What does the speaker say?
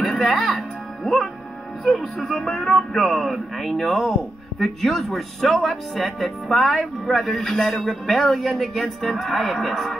That? What? Zeus is a made-up god. I know. The Jews were so upset that five brothers led a rebellion against Antiochus.